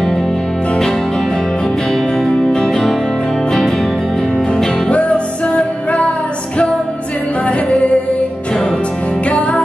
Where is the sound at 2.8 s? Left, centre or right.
Centre.